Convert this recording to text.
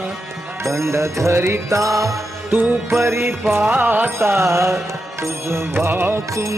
दंड धरिता तू परिपाता, तुझ वाचून.